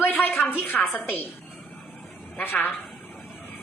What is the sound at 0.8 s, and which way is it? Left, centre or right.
Speech, left.